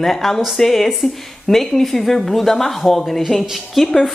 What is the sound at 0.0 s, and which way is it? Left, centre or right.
Speech, centre.